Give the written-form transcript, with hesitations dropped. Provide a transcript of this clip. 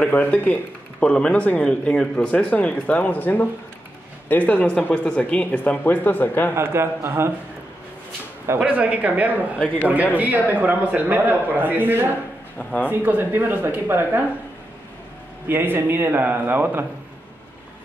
Recuérdate que, por lo menos en el proceso en el que estábamos haciendo, estas no están puestas aquí, están puestas acá. Acá, ajá. Por eso hay que cambiarlo. Hay que cambiarlo. Porque aquí ya mejoramos el método, por así Ahora, aquí decirlo. Mira, 5 centímetros de aquí para acá. Y ahí se mide la otra.